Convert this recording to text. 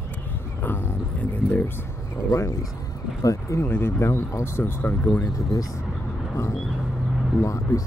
And then there's O'Reilly's. But anyway, they've now also started going into this lot.